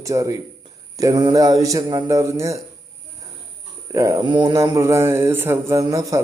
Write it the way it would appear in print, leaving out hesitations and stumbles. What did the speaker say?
അറിയും. ജനങ്ങളുടെ ആവശ്യം കണ്ടറിഞ്ഞ് മൂന്നാം പിണറായി സർക്കാരിന്.